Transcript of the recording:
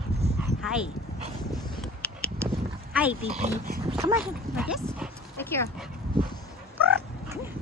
Hi. Hi, baby. Come on here. Like this. Look here.